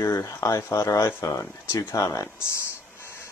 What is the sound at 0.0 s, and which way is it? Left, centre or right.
Speech, left.